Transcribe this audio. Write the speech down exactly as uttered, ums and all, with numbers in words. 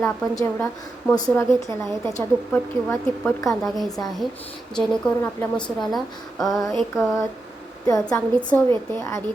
आपण जेवढा मसुरा घेतलेला आहे त्याच्या दुप्पट किंवा तिप्पट कांदा घ्यायचा आहे, जेणेकरून आपल्या मसुराला एक चांगली चव येते आणि.